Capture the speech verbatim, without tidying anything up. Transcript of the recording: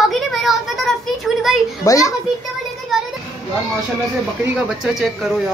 मेरे हाथ में तो रस्सी छूट गई भाई, घसीटते हुए लेके जा रहे थे। यार माशाल्लाह से बकरी का बच्चा चेक करो यार।